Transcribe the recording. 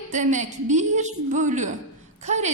Demek 1 bölü kare.